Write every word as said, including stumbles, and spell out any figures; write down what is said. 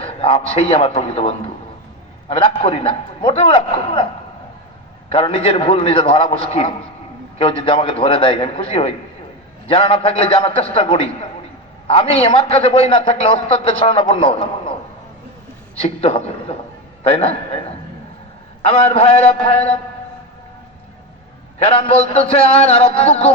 সেই আমার প্রকৃত বন্ধু। আমি রাগ করি না, মোটেও রাগ করি না, কারণ নিজের ভুল নিজে ধরা মুশকিল। কেউ যদি আমাকে ধরে দেয় আমি খুশি হই, জানা না থাকলে জানার চেষ্টা করি। আমি আমার কাছে বই না থাকলে ওস্তাদদের শরণাপন্ন হই, শিখতে হবে, তাই না? আমার ভাইয়েরা, ভাইয়েরা ফেরাউন বলতেছে, আর রব্বুকুম।